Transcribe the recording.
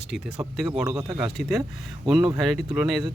গাছটিতে সবথেকে বড় কথা, গাছটিতে অন্য ভ্যারাইটির তুলনায় এদের